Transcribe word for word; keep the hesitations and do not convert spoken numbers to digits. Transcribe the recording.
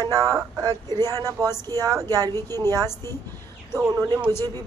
Rehana boss की यहाँ ग्यारहवीं की नियाज़ थी, तो उन्होंने मुझे भी।